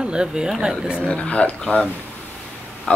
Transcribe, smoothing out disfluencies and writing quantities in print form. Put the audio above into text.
I love it. I like this in that hot climate. I